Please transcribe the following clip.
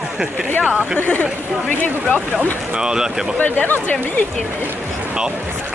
Ja, det brukar ju gå bra för dem. Ja, det verkar bra. Var det den entrén vi gick in i? Ja.